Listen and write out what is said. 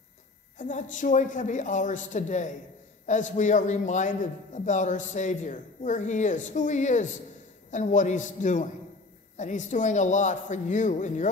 And that joy can be ours today as we are reminded about our Savior, where he is, who he is, and what he's doing. And he's doing a lot for you in your